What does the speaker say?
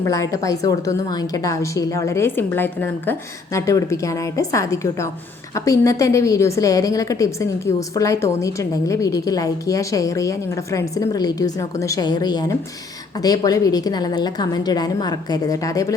സിമ്പിളായിട്ട് പൈസ കൊടുത്തൊന്നും വാങ്ങിക്കേണ്ട ആവശ്യമില്ല. വളരെ സിമ്പിളായി തന്നെ നമുക്ക് നട്ടുപിടിപ്പിക്കാനായിട്ട് സാധിക്കും കേട്ടോ. അപ്പോൾ ഇന്നത്തെ എന്റെ വീഡിയോസിൽ ഏതെങ്കിലുമൊക്കെ ടിപ്സ് നിങ്ങൾക്ക് യൂസ്ഫുള്ളായി തോന്നിയിട്ടുണ്ടെങ്കിൽ വീഡിയോയ്ക്ക് ലൈക്ക് ചെയ്യുക, ഷെയർ ചെയ്യുക, നിങ്ങളുടെ ഫ്രണ്ട്സിനും റിലേറ്റീവ്സിനും ഒക്കെ ഒന്ന് ഷെയർ ചെയ്യാനും അതേപോലെ വീഡിയോയ്ക്ക് നല്ല നല്ല കമൻറ്റ് ഇടാനും മറക്കരുത് കേട്ടോ. അതേപോലെ.